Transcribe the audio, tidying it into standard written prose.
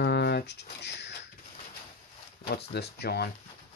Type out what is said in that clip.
What's this, John?